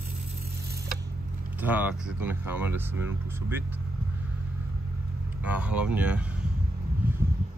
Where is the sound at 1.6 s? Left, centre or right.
Centre.